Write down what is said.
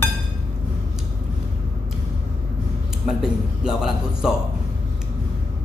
มันเป็นเรากำลังทดสอบ